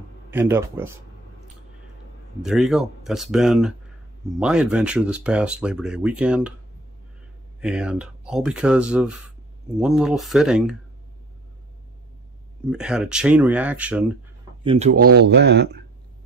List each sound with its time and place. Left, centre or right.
0.3 s speech: centre
2.4 s speech: centre
7.6 s speech: centre
12.6 s speech: centre
14.6 s speech: centre